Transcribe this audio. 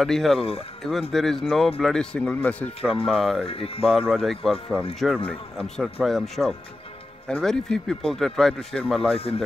Bloody hell, even there is no bloody single message from Iqbal, Raja Iqbal from Germany. I'm surprised, I'm shocked. And very few people that try to share my life in the